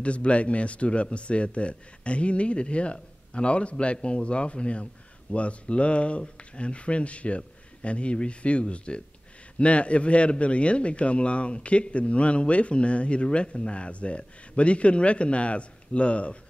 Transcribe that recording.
This black man stood up and said that, and he needed help. And all this black woman was offering him was love and friendship, and he refused it. Now, if it had been an enemy come along and kicked him and run away from there, he'd have recognized that. But he couldn't recognize love.